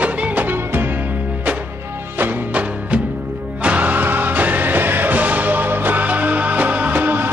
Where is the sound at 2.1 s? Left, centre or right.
Right.